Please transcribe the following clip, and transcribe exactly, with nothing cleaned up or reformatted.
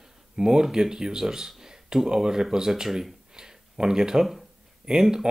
more Git users to our repository on GitHub and